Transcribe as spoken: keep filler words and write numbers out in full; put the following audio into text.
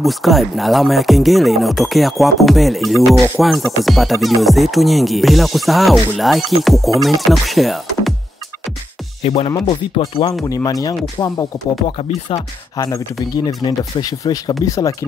Subscribe na alama ya kengele inayotokea kwa hapo mbele ili uwe wa kwanza kuzipata video zetu nyingi, bila kusahau like, kucomment na kushare. Hey bwana, mambo vipi watu wangu? Ni imani yangu kwamba uko poa poa kabisa na vitu vingine vinaenda fresh fresh kabisa, lakini.